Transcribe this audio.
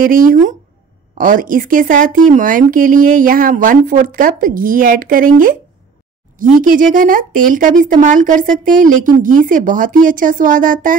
रही हूँ। और इसके साथ ही मोयम के लिए यहाँ 1/4 कप घी ऐड करेंगे। घी के जगह ना तेल का भी इस्तेमाल कर सकते हैं, लेकिन घी से बहुत ही अच्छा स्वाद आता।